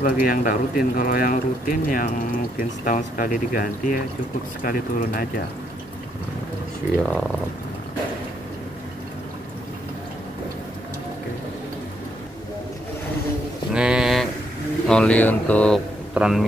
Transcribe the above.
Bagi yang tidak rutin, kalau yang rutin yang mungkin setahun sekali diganti ya cukup sekali turun aja. Siap. Oke. Ini oli untuk transmisi.